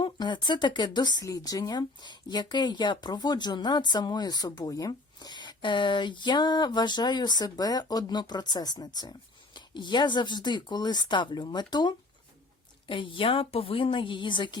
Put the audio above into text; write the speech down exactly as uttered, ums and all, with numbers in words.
Це таке дослідження, яке я проводжу над самою собою. Я вважаю себе однопроцесницею. Я завжди, коли ставлю мету, я повинна її закінчити.